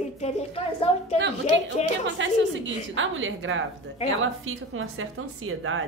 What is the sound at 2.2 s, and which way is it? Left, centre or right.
A woman's voice, right.